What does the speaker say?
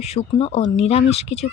শুকনো ও নিরামিষ কিছু।